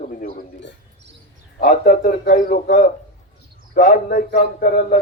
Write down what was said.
तुम्ही निवडून दिलं. आता तर काही लोक काल नाही काम करायला.